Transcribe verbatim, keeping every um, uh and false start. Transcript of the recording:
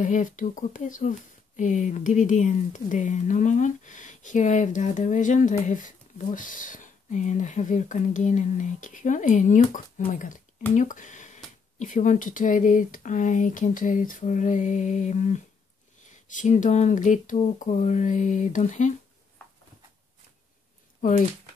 I have two copies of uh, D V D and the normal one. Here I have the other versions. I have both, and I have here Kangin and uh, Kyuhyun, uh, Nuke. Oh my god, Nuke. If you want to trade it, I can trade it for um, Shindong, Leeteuk, or uh, Donghae, or